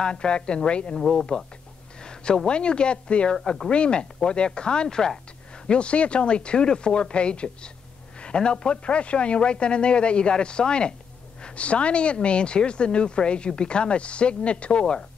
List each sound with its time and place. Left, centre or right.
0.0 s speech: centre
3.3 s speech: centre
5.7 s speech: left